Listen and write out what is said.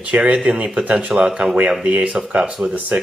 Chariot in the potential outcome, we have the Ace of Cups with the Six.